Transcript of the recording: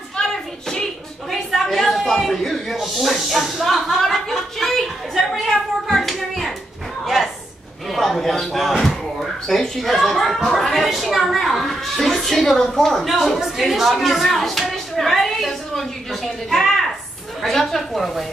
Fun if you cheat. Okay, stop It isn't fun for yelling. you. You have a point. It's not fun if you cheat. Does everybody have four cards in their hand? Yes. She probably has five. See, she has extra We're cards. finishing our round. She's cheated on cards. No, we're finishing our round. Just finish the round. Ready? Those are the ones you just handed me. Pass. I took one away.